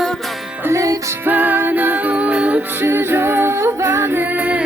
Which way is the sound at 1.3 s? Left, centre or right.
Right.